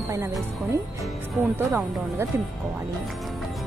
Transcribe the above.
పైన వేసుకొని స్పూన్తో రౌండ్ రౌండ్గా తింపుకోవాలి.